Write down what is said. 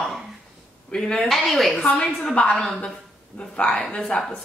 We did. Anyways. Coming to the bottom of this episode.